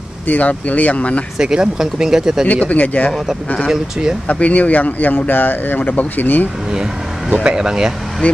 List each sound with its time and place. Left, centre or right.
0.3 s speech: left
1.4 s speech: centre
2.4 s speech: left
3.6 s speech: centre
4.3 s speech: left
7.2 s speech: right
7.5 s speech: centre